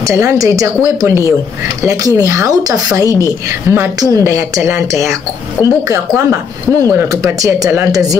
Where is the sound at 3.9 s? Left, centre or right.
Right.